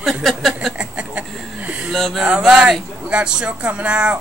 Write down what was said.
Love everybody. All right, we got a show coming out.